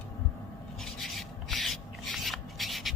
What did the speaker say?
(no speech)